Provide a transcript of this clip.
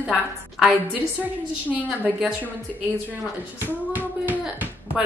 That I did start transitioning the guest room into A's room just a little bit, but